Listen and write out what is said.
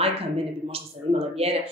Majka, mene bi možda zanimale mjere.